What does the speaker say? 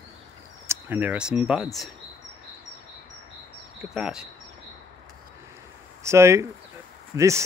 And there are some buds. Look at that. So this